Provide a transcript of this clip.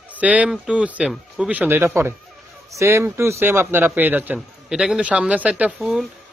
Same to same, খুবই সুন্দর। এটা পরে same to same আপনারা পেয়ে যাচ্ছেন। এটা কিন্তু সামনের সাইডটা ফুল।